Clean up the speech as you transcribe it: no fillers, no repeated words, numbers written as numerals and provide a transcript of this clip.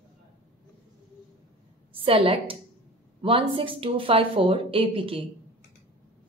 Select 16254 APK.